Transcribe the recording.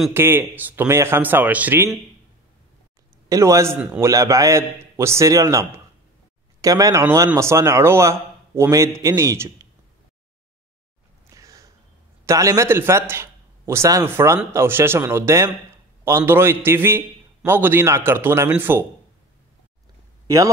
K 625، الوزن والابعاد وال serial number، كمان عنوان مصانع روا و made in Egypt. تعليمات الفتح وسهم front أو شاشة من قدام و Android TV موجودين على الكرتونة من فوق. يلا.